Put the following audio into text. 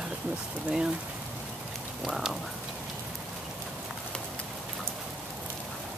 It missed the van. Wow.